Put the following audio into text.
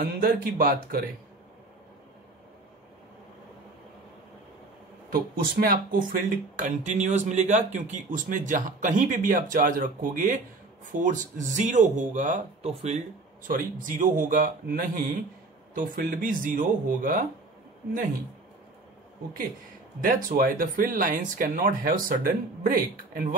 अंदर की बात करें तो उसमें आपको फील्ड कंटिन्यूअस मिलेगा, क्योंकि उसमें जहां कहीं पे भी आप चार्ज रखोगे फोर्स जीरो होगा तो field, sorry zero होगा नहीं तो फील्ड भी जीरो होगा नहीं। Okay, that's why the field lines can not have sudden break. And